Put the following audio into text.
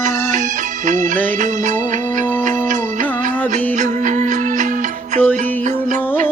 ഉണരുമോ നാവിലും ചൊരിയുമോ?